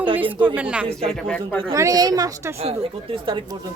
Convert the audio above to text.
Miss করবেন না। 31 তারিখ পর্যন্ত। মানে এই মাসটা শুধু। 31 তারিখ পর্যন্ত।